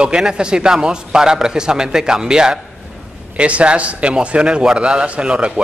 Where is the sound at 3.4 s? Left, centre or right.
Right.